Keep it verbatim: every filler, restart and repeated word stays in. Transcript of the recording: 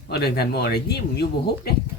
ว่าเรื่องท่านหมอเลยยิ้มอยู่บ่ฮุบเด้.